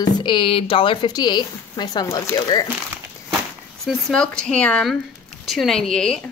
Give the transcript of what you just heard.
Is $1.58. My son loves yogurt. Some smoked ham, $2.98.